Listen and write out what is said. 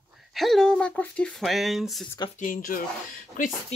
Hello, my crafty friends. It's Crafty Angel Christy.